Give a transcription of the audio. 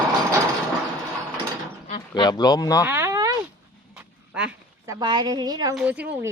เกือบล้มเนาะ ไป ไปสบายเลยทีนี้ลองดูสิลูกนี่